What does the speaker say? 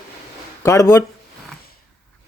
Cardboard.